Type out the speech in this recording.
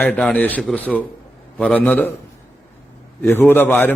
ആയിട്ടാണ് യേശുക്രിസ്തു പിറന്നത്. യഹൂദ.